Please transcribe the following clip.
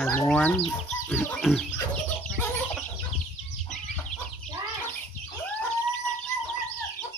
ม้วน